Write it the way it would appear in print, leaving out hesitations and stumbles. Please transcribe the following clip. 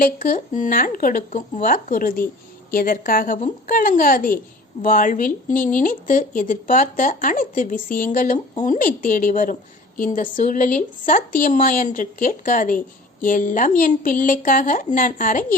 பிள்ளைக்கு நான் கொடுக்கும் வாக்குறுதி, எதற்காகவும் கலங்காதே. வாழ்வில் நீ நினைத்து எதிர்பார்த்த அனைத்து விஷயங்களும் உன்னை தேடி வரும். இந்த சூழலில் சாத்தியமா என்று கேட்காதே. எல்லாம் என் பிள்ளைக்காக நான் அரங்கேற்ற.